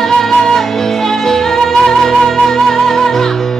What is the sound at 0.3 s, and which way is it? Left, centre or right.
Music, centre.